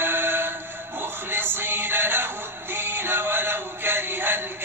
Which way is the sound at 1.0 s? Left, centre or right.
Right.